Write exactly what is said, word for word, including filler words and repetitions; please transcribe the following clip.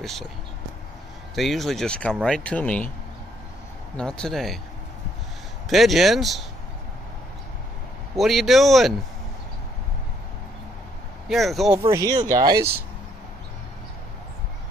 Seriously. They usually just come right to me. Not today. Pigeons! What are you doing? You're over here, guys.